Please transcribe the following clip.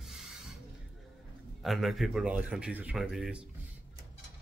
I don't know people in other countries watch my videos.